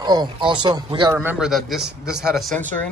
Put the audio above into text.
Oh, also, we got to remember that this had a sensor in